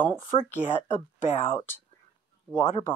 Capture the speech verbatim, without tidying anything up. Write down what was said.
Don't forget about water bombs.